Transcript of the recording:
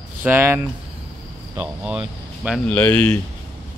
Sen, trời ơi, Bentley.